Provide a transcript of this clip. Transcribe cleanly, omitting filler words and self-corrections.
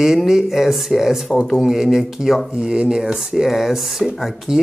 INSS, faltou um N aqui, ó, INSS, aqui.